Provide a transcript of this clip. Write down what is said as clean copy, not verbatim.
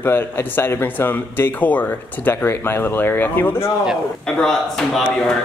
But I decided to bring some decor to decorate my little area. Can you hold this? No. Yeah. I brought some Bobby art.